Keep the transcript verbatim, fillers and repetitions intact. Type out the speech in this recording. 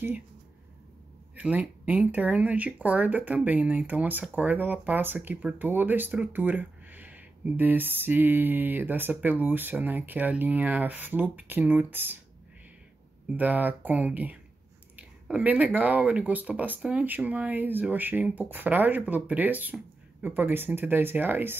Ela é interna de corda também, né? Então essa corda ela passa aqui por toda a estrutura desse, dessa pelúcia, né? Que é a linha Floop Knuts da Kong. É bem legal, ele gostou bastante, mas eu achei um pouco frágil pelo preço. Eu paguei cento e dez reais.